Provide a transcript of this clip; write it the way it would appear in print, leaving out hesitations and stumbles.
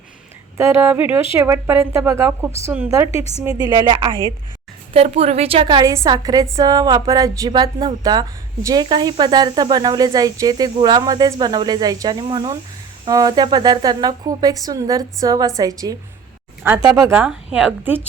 तर व्हिडिओ शेवटपर्यंत बघा, खूप सुंदर टिप्स मी दिलेल्या आहेत. तर पूर्वीच्या काळी साखरेचा वापर अजिबात नव्हता. जे काही पदार्थ बनवले जायचे ते गुळामध्येच बनवले जायचे आणि म्हणून त्या पदार्थांना खूप एक सुंदर चव असायची. आता बघा, हे अगदी.